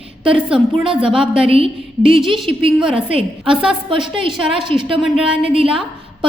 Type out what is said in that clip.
तर संपूर्ण जबाबदारी डीजी शिपिंगवर असेल, असा स्पष्ट इशारा शिष्टमंडळाने दिला.